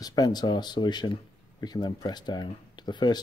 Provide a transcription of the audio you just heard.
Dispense our solution, we can then press down to the first.